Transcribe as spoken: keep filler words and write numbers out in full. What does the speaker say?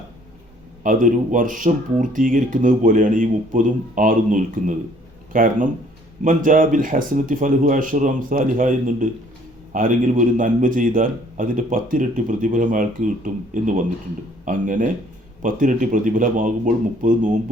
അതൊരു വർഷം പൂർത്തീകരിക്കുന്നത് പോലെയാണ് ഈ മുപ്പതും ആറും നോൽക്കുന്നത്. കാരണം മൻജാബിൽ ഹസനത്തി ഫലഹു അഷർ അംസാലിഹ എന്നുണ്ട്. ആരെങ്കിലും ഒരു നന്മ ചെയ്താൽ അതിന്റെ പത്തിരട്ടി പ്രതിഫലം അയാൾക്ക് കിട്ടും എന്ന് വന്നിട്ടുണ്ട്. അങ്ങനെ പത്തിരട്ടി പ്രതിഫലമാകുമ്പോൾ മുപ്പത് നോമ്പ്.